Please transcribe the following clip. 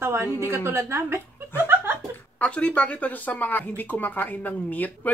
Katawan, hindi katulad namin. Actually, bagay talaga sa mga hindi kumakain ng meat.